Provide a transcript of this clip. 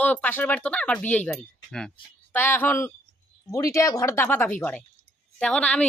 ও পাশের বাড়ি তো না, আমার বিয়েই বাড়ি। হ্যাঁ। তা এখন বুড়িটা ঘর দাপাদাপি করে, তখন আমি।